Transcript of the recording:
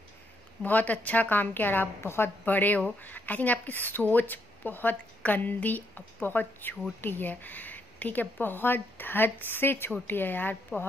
बहुत अच्छा काम किया और आप बहुत बड़े हो। I think आपकी सोच बहुत गंदी और बहुत छोटी है, ठीक है, बहुत हद से छोटी है यार, बहुत।